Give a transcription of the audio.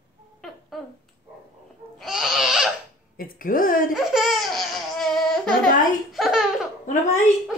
It's good. Want a bite? Want a bite?